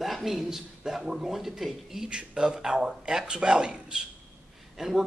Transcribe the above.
That means that we're going to take each of our x values and we're